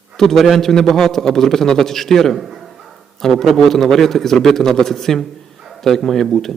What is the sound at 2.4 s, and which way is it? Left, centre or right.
A man's voice, centre.